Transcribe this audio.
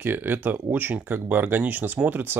Это очень как бы органично смотрится.